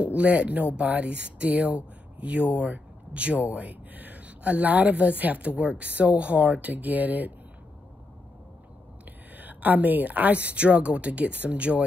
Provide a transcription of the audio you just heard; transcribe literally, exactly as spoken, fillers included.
Let nobody steal your joy. A lot of us have to work so hard to get it. I mean, I struggle to get some joy.